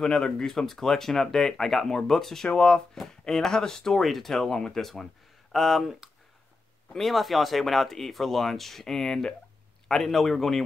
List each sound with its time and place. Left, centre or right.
0.0 s speech: centre
2.5 s speech: left
3.0 s speech: centre
5.5 s speech: centre